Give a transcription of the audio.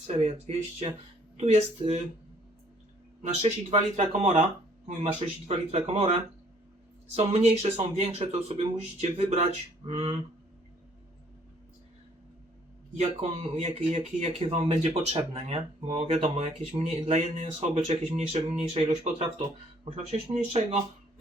Seria 200. Tu jest na 6,2 litra komora. Mój ma 6,2 litra komorę. Są mniejsze, są większe, to sobie musicie wybrać, jakie wam będzie potrzebne, nie? Bo wiadomo, jakieś mniej, dla jednej osoby, czy jakieś mniejsza ilość potraw, to można wziąć mniejszego.